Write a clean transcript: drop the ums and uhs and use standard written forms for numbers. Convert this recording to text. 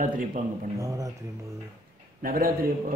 நவராத்திரி இப்போ அங்கே பண்ணுவோம். நவராத்திரி போது. நவராத்திரி.